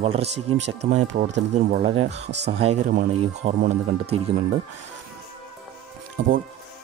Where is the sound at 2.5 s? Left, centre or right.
Right.